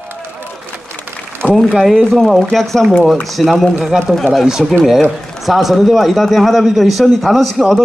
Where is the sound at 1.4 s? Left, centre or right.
Right.